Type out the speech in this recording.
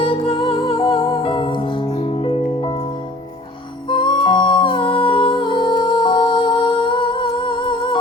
Go.